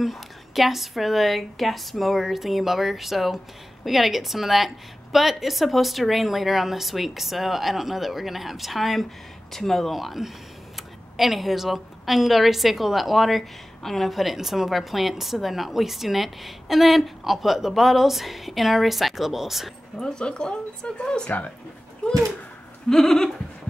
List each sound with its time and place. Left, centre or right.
0.0 s a woman's voice: centre
20.0 s speech: centre
22.0 s goat: centre